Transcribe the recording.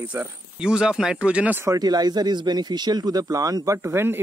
Use of nitrogenous fertilizer is beneficial to the plant, but when